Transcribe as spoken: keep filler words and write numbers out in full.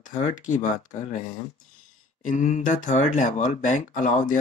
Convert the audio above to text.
Third की बात कर रहे हैं। In the third level, bank allow their